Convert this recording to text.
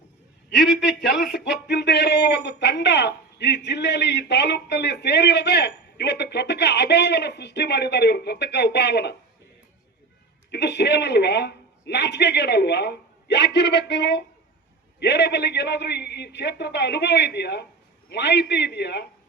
ಈ ರೀತಿ ಕೆಲಸ ಗೊತ್ತಿಲ್ಲದೆ ಇರೋ ಒಂದು ತಂಡ ಈ ಜಿಲ್ಲೆಯಲ್ಲಿ, ಈ ತಾಲೂಕಿನಲ್ಲಿ ಸೇರಿರದೆ ಇವತ್ತು ಕೃತಕ ಅಭಾವನ ಸೃಷ್ಟಿ ಮಾಡಿದ್ದಾರೆ ಇವರು. ಕೃತಕ ಅಭಾವನ ಇದು ಶೇಮ್ ಅಲ್ವಾ? ನಾಚಿಕೆಗೇಡಲ್ವಾ? ಯಾಕಿರ್ಬೇಕು ನೀವು? ಏಡಬಲ್ಲಿಗೆ ಏನಾದ್ರೂ ಈ ಕ್ಷೇತ್ರದ ಅನುಭವ ಇದೆಯಾ? ಮಾಹಿತಿ ಇದೆಯಾ?